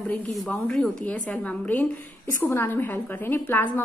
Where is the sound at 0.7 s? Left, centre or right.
Centre.